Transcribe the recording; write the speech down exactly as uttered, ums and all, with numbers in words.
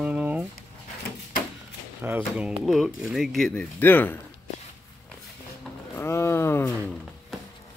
On how it's gonna look, and they getting it done. Um.